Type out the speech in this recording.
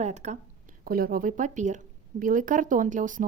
Кольоровий папір, білий картон для основи.